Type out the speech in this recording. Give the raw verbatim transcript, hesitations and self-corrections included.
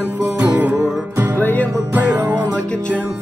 For playing with Play-Doh on the kitchen.